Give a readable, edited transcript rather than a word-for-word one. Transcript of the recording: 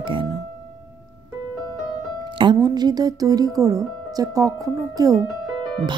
কেন। এমন হৃদয় তৈরি করো যা কখনো কেউ।